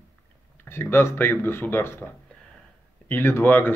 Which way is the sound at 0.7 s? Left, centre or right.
Left.